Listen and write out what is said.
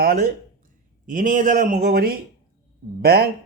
4. இணையதள முகவரி பேங்க்.